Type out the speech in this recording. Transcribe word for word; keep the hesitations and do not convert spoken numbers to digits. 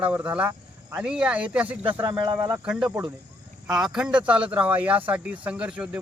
झाला आणि या ऐतिहासिक दसरा मेळाव्याला खंड पडू नये, हा अखंड चालत राहावा यासाठी संघर्ष योद्धे.